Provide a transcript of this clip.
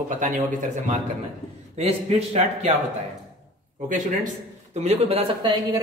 पता नहीं होगा किस तरह से मार्क करना है। तो ये स्प्लिट स्टार्ट क्या होता है? ओके स्टूडेंट्स, तो मुझे कोई बता सकता है कि अगर